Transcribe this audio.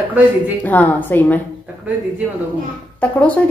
तकड़ो ही दीजिए। हाँ, सही में। तकड़ो ही दीजिए, मतलब। तकड़ो सो।